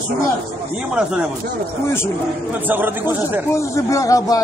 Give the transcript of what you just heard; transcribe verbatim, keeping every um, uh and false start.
Ήμουνα στον Έβολο. Πού ήσουν; Με τους αγροτικούς αστέρες. Πώς δεν πήρα χαμπάρι.